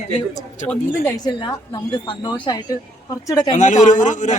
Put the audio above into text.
ഒന്നും കഴിച്ചില്ല, നമുക്ക് സന്തോഷമായിട്ട് കുറച്ചുകൂടെ എന്നാലും ഒരു ഒരു ഒരു.